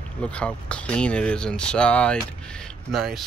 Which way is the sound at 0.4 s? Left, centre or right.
Centre.